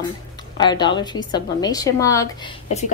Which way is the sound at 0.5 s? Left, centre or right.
Centre.